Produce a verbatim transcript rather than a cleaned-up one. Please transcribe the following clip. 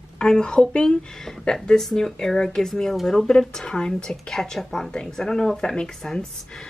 I'm hoping that this new era gives me a little bit of time to catch up on things. I don't know if that makes sense.